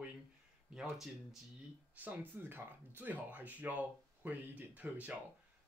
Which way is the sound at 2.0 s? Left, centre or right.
Right.